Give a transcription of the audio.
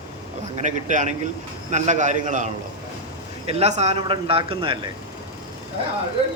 അപ്പം അങ്ങനെ കിട്ടുകയാണെങ്കിൽ നല്ല കാര്യങ്ങളാണല്ലോ. എല്ലാ സാധനവും ഇവിടെ ഉണ്ടാക്കുന്നതല്ലേ?